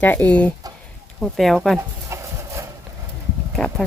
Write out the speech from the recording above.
จ้าเอ ของแตวก่อน กับทัก